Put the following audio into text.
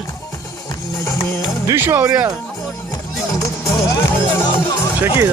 Düşme oraya. Çekil.